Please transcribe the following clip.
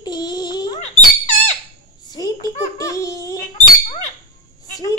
Sweetie குட்டி.